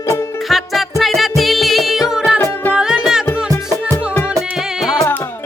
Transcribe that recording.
খাঁচা ছাইরা দিলি উড়াল বল না কোন সামনে।